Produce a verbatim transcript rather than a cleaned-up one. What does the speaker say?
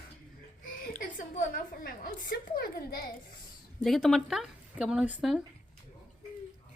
It's simple enough for my mom. Simpler than this. দেখি তোমারটা কেমন হয়েছে।